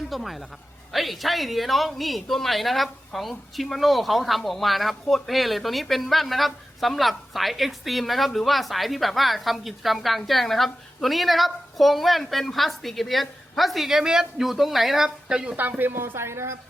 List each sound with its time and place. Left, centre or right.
0.1 s speech: centre
15.5 s speech: right